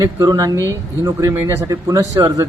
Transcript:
अनेक तरुणांनी ही नोकरी मिळण्यासाठी पुनश्च अर्ज.